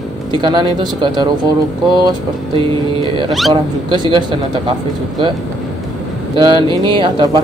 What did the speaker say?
Di kanan itu juga ada ruko-ruko seperti restoran juga sih guys, dan ada cafe juga. Dan ini ada.